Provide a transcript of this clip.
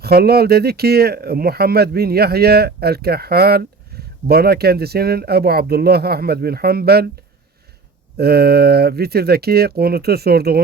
Hallal dedi ki Muhammed bin Yahya el-Kehhal bana kendisinin Ebu Abdullah Ahmed bin Hanbel vitirdeki kunutu sorduğunu.